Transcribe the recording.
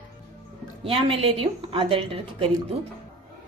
यहाँ मैं ले रही हूँ आधा लीटर के करीब दूध।